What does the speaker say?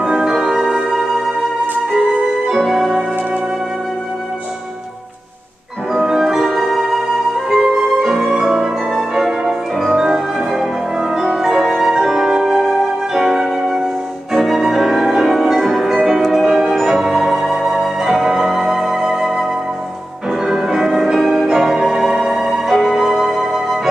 (no speech)